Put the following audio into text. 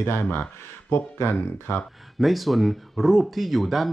ได้มาพบกันครับ ในส่วนรูปที่อยู่ด้าน